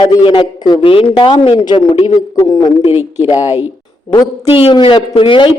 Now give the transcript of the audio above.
அது எனக்கு வேண்டாம் என்ற முடிவுக்கும் வந்திருக்கிறாய். புத்தியுள்ள பிள்ளை.